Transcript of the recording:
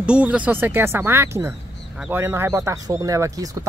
Dúvida se você quer essa máquina? Agora nós vai botar fogo nela aqui, escutar.